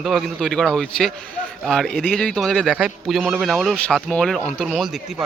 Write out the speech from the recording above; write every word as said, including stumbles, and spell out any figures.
কিন্তু তৈরি করা হয়েছে। আর এদিকে যদি তোমাদেরকে দেখায়, পুজো মণ্ডপের নাম হলো সাত মহলের অন্তর্মহল, দেখতেই।